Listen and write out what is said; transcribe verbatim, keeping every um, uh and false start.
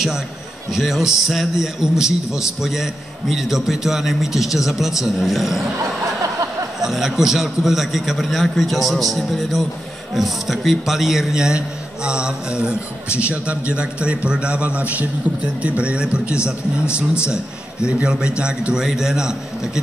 Že jeho sen je umřít v hospodě, mít dopito a nemít ještě zaplaceno. Že? Ale na Kořálku byl taky kabrňák, viď, já jsem s ním byl jednou v takové palírně a e, přišel tam děda, který prodával návštěvníkům ten ty brejle proti zatmění slunce, který měl být nějak druhý den a taky.